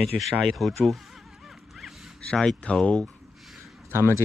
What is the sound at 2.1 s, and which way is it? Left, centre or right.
Speech, centre.